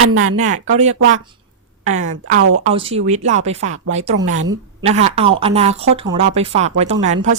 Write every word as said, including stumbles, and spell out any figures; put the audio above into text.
อันนั้นน่ะก็เรียกว่า เอาเอาชีวิตเราไปฝากไว้ตรงนั้นนะคะ เอาอนาคตของเราไปฝากไว้ตรงนั้นเพราะ